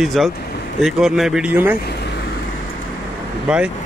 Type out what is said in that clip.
जल्द एक और नए वीडियो में। बाय।